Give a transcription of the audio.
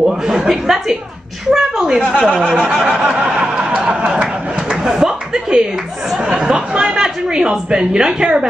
That's it. Travel info. Fuck the kids. Fuck my imaginary husband. You don't care about.